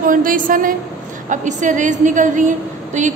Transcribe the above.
Point तो ये सन है, अब इससे रेज निकल रही है तो ये।